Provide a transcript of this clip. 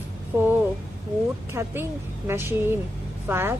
4. Wood cutting machine. 5.